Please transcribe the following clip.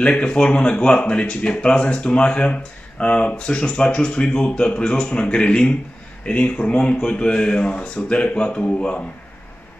Лека форма на глад, нали, че ви е празен стомаха. Всъщност това чувство идва от производство на грелин, един хормон, който се отделя, когато